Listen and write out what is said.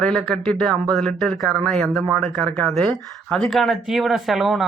கட்டிட்டு 50 லிட்டர் கறனா எந்த மாடும் கறக்காது. அதுக்கான தீவன செலவும்.